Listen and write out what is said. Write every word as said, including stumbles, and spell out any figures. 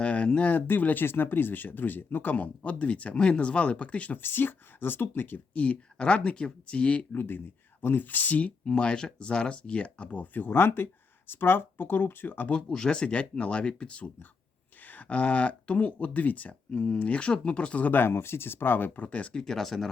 Не дивлячись на прізвище, друзі, ну come on, от дивіться, ми назвали фактично всіх заступників і радників цієї людини. Вони всі майже зараз є або фігуранти справ по корупцію, або вже сидять на лаві підсудних. А, тому, от дивіться, м, якщо ми просто згадаємо всі ці справи про те, скільки раз.